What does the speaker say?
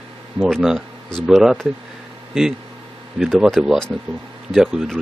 Можна збирати і віддавати власнику. Дякую, друзі.